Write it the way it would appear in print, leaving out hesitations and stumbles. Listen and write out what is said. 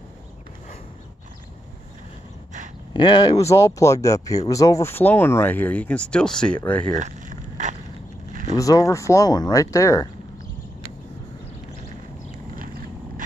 Yeah, it was all plugged up here. It was overflowing right here. You can still see it right here. It was overflowing right there.